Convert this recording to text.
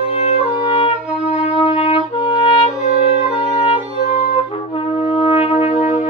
(no speech)